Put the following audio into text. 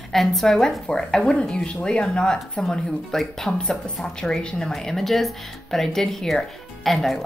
And so I went for it. I wouldn't usually, I'm not someone who like pumps up the saturation in my images, but I did here and I love